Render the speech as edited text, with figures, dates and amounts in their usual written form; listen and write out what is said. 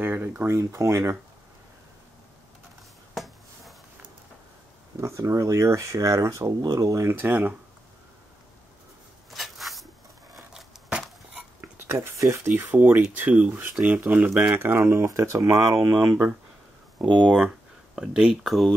There, the green pointer. Nothing really earth-shattering. It's a little antenna. It's got 5042 stamped on the back. I don't know if that's a model number or a date code.